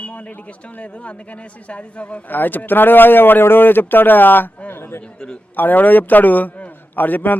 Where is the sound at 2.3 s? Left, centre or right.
Left.